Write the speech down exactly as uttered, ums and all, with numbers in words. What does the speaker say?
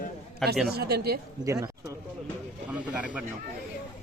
আর দেন না, দেন না। অনন্ত, আরেকবার নাও।